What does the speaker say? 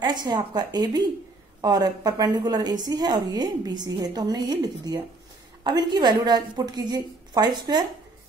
H है आपका AB और परपेंडिकुलर AC है और ये BC है, तो हमने ये लिख दिया। अब इनकी वैल्यू पुट कीजिए, 5 स्क्वायर।